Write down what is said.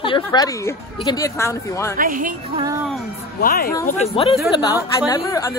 You're Freddy. You can be a clown if you want. I hate clowns. Why? Clowns Okay, what is it about? I never